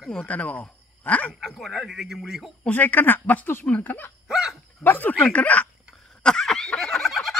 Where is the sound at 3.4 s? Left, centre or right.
Left.